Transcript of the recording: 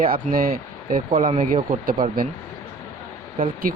আপনি কলামে গিয়েও করতে পারবেন। তাহলে কি?